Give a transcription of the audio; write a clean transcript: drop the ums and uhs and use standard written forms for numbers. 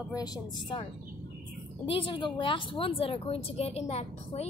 Celebration start. And these are the last ones that are going to get in that play.